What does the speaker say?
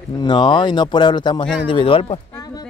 No, y no por eso lo estamos haciendo individual, pues.